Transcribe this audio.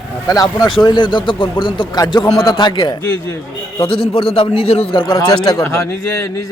তাহলে আপনার শরীরের যতক্ষণ পর্যন্ত কার্যক্ষমতা থাকে, জি জি জি, ততদিন পর্যন্ত আপনি নিজে রোজগার করার চেষ্টা করবেন। হ্যাঁ, নিজে।